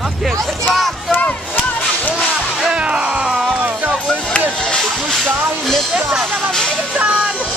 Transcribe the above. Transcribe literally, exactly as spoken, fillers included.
Jetzt Achtung! Ja! Alter, wo ist das? Ich muss dahin, nicht da. Das hat aber wehgetan.